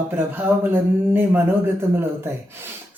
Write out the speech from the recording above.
ప్రభావములన్నీ మనోగతములవుతాయి.